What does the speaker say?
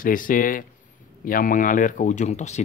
DC yang mengalir ke ujung tosi.